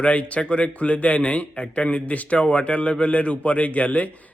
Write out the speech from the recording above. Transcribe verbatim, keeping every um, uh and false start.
ওরা ইচ্ছা করে খুলে দেয় নাই, একটা নির্দিষ্ট ওয়াটার লেভেলের উপরে গেলে।